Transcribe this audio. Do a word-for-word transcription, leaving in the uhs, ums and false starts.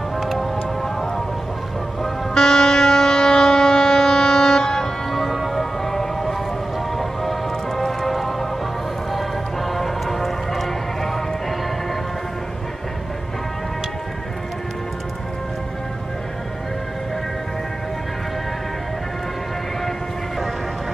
(no speech)